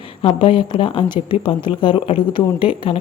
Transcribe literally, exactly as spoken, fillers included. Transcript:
అబ్బాయి ఎక్కడా అని చెప్పి పంతులు గారు అడుగుతూ ఉంటే కనక.